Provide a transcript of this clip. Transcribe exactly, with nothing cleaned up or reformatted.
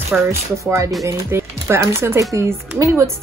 First before I do anything. But I'm just gonna take these mini wood